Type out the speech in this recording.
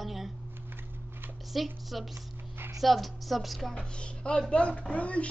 Here. See? Subscribe. I'm back.